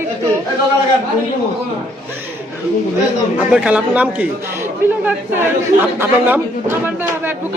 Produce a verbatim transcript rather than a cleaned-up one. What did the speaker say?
আপনার খালা, আপনার নাম কি? মিলন আক্তার। আপ- আপনার নাম? আমার নাম অ্যাডভোকেট।